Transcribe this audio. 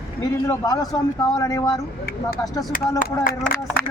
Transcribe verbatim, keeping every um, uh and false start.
మీరు ఇందులో భాగస్వామి కావాలనేవారు మా కష్ట సుఖాల్లో కూడా ఎర్రొల్ల.